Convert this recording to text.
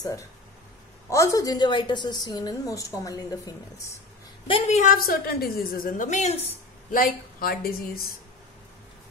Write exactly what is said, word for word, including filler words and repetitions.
Also, gingivitis is seen in most commonly in the females. Then we have certain diseases in the males like heart disease.